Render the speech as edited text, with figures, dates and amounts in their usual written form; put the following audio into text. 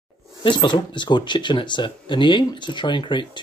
This puzzle is called Chichen Itza, and the aim is to try and create